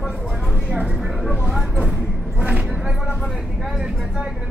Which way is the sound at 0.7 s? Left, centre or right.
Centre.